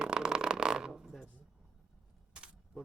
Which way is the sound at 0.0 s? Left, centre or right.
Centre.